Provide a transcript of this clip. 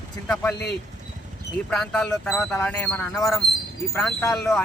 చింతపల్లి ఈ ప్రాంతాల్లో, తర్వాత అలానే మన అన్నవరం ఈ ప్రాంతాల్లో.